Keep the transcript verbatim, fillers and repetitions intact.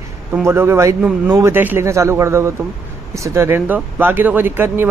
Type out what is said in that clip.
तुम बोलोगे भाई नूब टेस्ट लिखना चालू कर दोगे तुम, इससे तो रहने दो, बाकी तो कोई दिक्कत नहीं।